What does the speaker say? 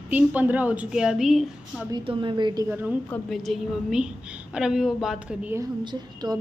3:15 हो चुके हैं अभी। अभी तो मैं वेट ही कर रहा हूँ कब भेजेगी मम्मी, और अभी वो बात कर रही है उनसे। तो अभी।